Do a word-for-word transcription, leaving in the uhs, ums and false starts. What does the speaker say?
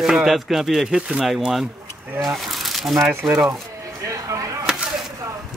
I think that's gonna be a hit tonight, one. Yeah, a nice little.